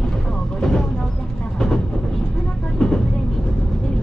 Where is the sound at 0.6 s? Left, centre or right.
Centre.